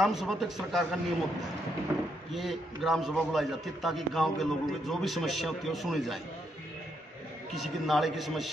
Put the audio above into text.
ग्राम सभा तो एक सरकार का नियम होता है, ये ग्राम सभा बुलाई जाती है ताकि गांव के लोगों की जो भी समस्या होती है वो सुनी जाए। किसी की नाले की समस्या।